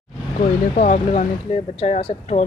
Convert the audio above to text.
कोयले को आग लगाने के लिए बच्चा यहाँ से पेट्रोल।